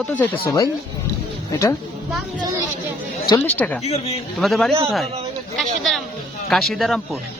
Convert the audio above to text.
কত চাইতেছো ভাই এটা? 40 টাকা। তোমাদের বাড়ি কোথায়? কাশিদারামপুর।